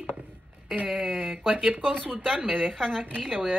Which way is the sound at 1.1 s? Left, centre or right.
Right.